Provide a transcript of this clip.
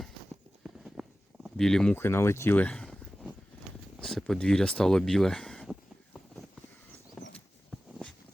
Білі мухи налетіли. Все подвір'я стало біле.